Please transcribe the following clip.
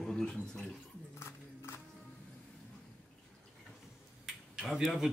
חדשים צוריק. רב יעבץ.